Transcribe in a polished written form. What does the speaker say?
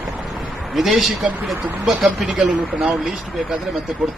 ವಿದೇಶಿ ಕಂಪನಿ, ತುಂಬಾ ಕಂಪನಿಗಳು ಉಂಟು. ನಾವು ಲೀಸ್ಟ್ ಬೇಕಾದ್ರೆ ಮತ್ತೆ ಕೊಡ್ತೀವಿ.